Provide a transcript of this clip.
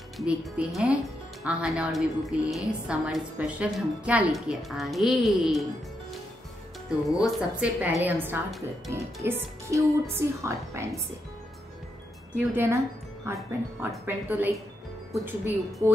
देखते हैं आहाना और विभू के लिए समर स्पेशल हम क्या लेके आए। तो सबसे पहले हम स्टार्ट करते हैं इस क्यूट सी हॉट पैंट से। क्यूट है ना hot pant? Hot pant तो लाइक कुछ भी कोई।